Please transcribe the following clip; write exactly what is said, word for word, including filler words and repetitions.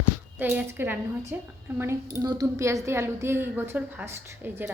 তাই আজকে রান্না হয়েছে, মানে নতুন পেঁয়াজ দিয়ে আলু দিয়ে এই বছর ফার্স্ট এই যে।